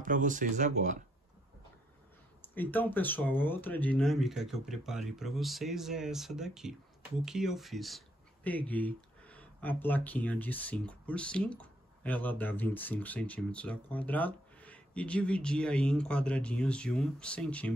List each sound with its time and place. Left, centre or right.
0.0 s speech: right
2.4 s speech: centre